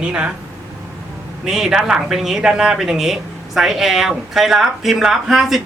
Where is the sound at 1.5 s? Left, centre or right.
Centre.